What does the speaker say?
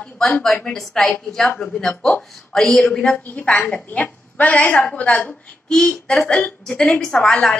कि one word में describe कीजिए आप रुभिनव को, और ये रुभिनव की ही फैन लगती हैं। वेल गाइस, आपको बता दूं कि दरअसल जितने भी सवाल आ